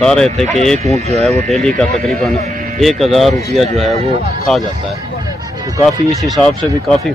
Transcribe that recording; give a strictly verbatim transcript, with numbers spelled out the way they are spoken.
बता रहे थे कि एक ऊँट जो है वो डेली का तकरीबन एक हज़ार रुपया जो है वो खा जाता है। तो काफ़ी इस हिसाब से भी काफ़ी।